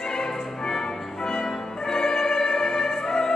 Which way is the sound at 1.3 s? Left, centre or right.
Centre.